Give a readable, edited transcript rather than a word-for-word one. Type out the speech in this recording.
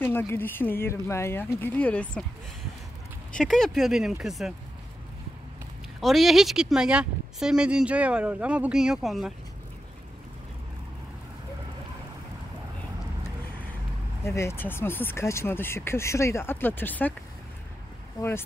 Senin o gülüşünü yerim ben ya. Gülüyor resmen. Şaka yapıyor benim kızım. Oraya hiç gitme gel. Sevmediğin Joya var orada ama bugün yok onlar. Evet, tasmasız kaçmadı şükür. Şurayı da atlatırsak orası.